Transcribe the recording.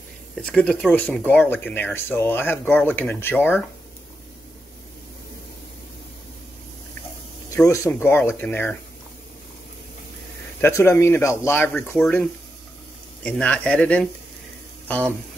It's good to throw some garlic in there. So I have garlic in a jar. Throw some garlic in there. That's what I mean about live recording and not editing.